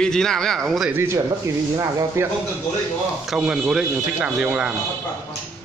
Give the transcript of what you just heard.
Vị trí nào nhá, ông có thể di chuyển bất kỳ vị trí nào cho tiện. Không cần cố định đúng không? Không cần cố định, thích làm gì ông làm.